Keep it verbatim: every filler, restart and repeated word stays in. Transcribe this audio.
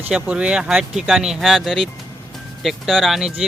वर्षापूर्वी ह्या ठिकाणी ह्या दरीत ट्रॅक्टर आणि जीप.